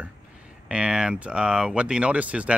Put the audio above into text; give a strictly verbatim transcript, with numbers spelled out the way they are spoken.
And uh, what they noticed is that